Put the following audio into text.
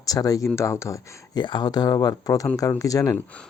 ছাড়াই কিন্তু আহত হয়। এই আহত হওয়ার প্রধান কারণ কি জানেন?